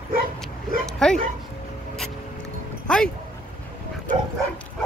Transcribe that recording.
Hey. Hey.